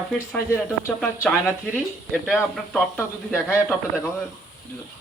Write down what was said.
Fit সাইজের এটা হচ্ছে আপনার চায়না 3। এটা আপনার টপটা যদি দেখায়, টপটা দেখাও।